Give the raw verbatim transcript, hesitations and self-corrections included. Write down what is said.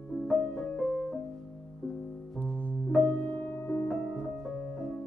(no speech)